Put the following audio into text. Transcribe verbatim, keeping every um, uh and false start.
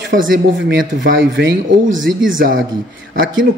Fazer movimento vai e vem ou zigue-zague. Aqui no